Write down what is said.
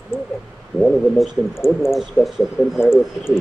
One of the most important aspects of Empire Earth 2.